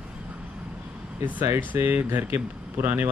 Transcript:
इस साइड से घर के पुराने।